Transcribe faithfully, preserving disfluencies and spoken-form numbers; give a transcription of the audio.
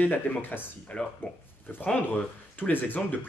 La démocratie. Alors, bon, on peut prendre tous les exemples de